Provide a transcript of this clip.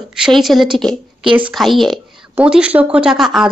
সেই ছেলেটিকে কেস খাইয়ে 25 লক্ষ টাকা।